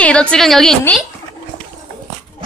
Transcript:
너 지금 여기 있니?